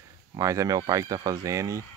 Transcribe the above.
Mas é meu pai que tá fazendo e